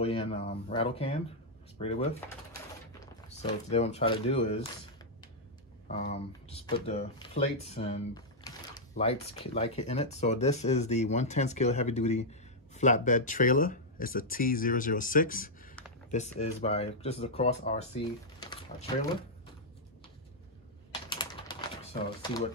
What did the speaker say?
And rattle can sprayed it with. So today what I'm trying to do is just put the plates and light kit in it. So this is the 110 scale heavy duty flatbed trailer. It's a T006. This is a CrossRC trailer. So let's see what